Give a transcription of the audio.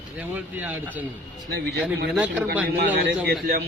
त्यामुळे ती अडचण होती. नाही, विजय आणि विनाकारण भांडण लावत जाऊ नका. घेतल्या.